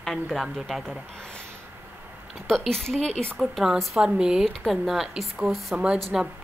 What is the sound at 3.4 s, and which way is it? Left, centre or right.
Speech, centre.